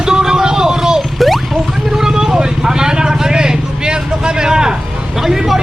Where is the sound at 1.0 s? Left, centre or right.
Centre.